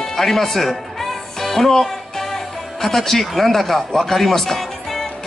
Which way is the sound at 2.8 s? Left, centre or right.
Centre.